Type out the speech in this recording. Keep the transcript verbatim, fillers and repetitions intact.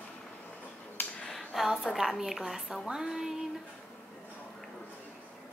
I also got me a glass of wine.